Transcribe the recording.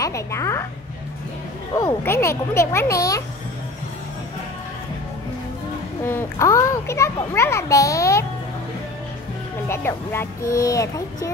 Rồi đó. Cái này cũng đẹp quá nè. Cái đó cũng rất là đẹp. Mình đã đụng rồi kìa, thấy chưa?